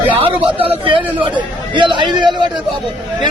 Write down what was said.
6 బత్తాలకు 7,000 పడ్డాయి, ఇవాళ 5,000 పడ్డాయి బాబు. నేను.